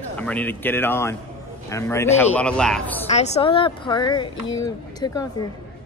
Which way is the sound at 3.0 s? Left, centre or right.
Centre.